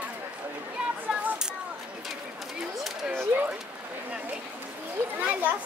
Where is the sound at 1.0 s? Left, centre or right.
Right.